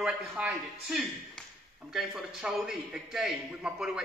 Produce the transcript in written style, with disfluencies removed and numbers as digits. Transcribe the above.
Weight behind it. 2, I'm going for the Choli again with my body weight.